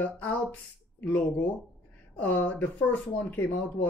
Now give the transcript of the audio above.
Alps logo. The first one came out was